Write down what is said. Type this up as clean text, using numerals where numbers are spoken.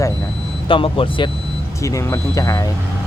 อยๆนะต้องมากดเซตทีนึงมันถึงจะหาย